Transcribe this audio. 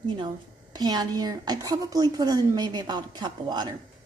pan here. I probably put in maybe about a cup of water.